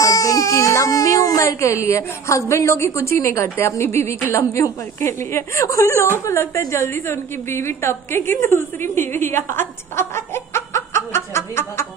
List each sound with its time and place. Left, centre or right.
0.0 s a woman's voice: left